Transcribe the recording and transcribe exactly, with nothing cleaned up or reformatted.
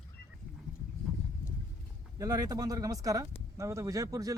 ಎಲ್ಲ ರೈತ ಬಾಂಧವರಿಗೆ ನಮಸ್ಕಾರ. ನಾವಿವತ್ತು ವಿಜಯಪುರ ಜಿಲ್ಲೆ.